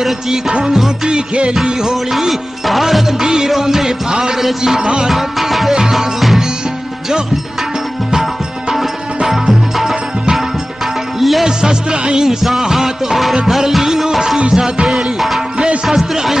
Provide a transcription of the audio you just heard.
रची खूनों की खेली होली, भारत वीरों ने भाग रची भारत की खेली होली। जो ले शस्त्र अहिंसा हाथ और धर लीनो शीशा तेली, ले शस्त्र।